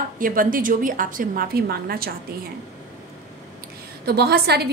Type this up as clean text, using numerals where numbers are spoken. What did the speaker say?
ये बंदी जो भी आपसे माफ़ी मांगना चाहती हैं। तो बहुत सारी।